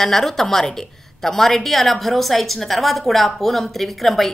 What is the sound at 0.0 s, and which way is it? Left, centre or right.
A woman's voice, centre.